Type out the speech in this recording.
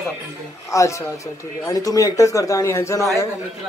अच्छा, ठीक आहे. आणि तुम्ही एकटेच करता? आणि ह्यांचं नाव काय?